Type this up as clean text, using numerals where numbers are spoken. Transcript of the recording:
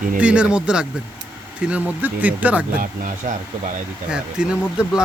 তিনের মধ্যে রাখবেন, তিনের মধ্যে তীরটা রাখবেন। ব্লাড না আসে আর একটু বাড়াই দিতে পারবে। হ্যাঁ, তিনের মধ্যে ব্লাড।